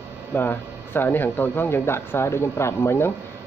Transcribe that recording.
បាទខ្សែនេះខាងតូចផងយើងដាក់ខ្សែដូចខ្ញុំប្រាប់មិញហ្នឹង។